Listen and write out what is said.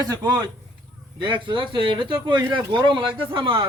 কই দেখছো দেখছো, এটা তো কই হিরা গরম লাগতেছে আমার।